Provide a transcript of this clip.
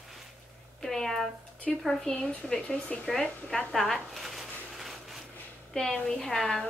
Then we have two perfumes from Victoria's Secret. We got that. Then we have